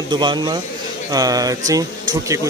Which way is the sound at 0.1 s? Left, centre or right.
Centre.